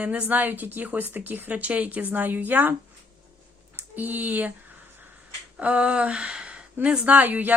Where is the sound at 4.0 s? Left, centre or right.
Right.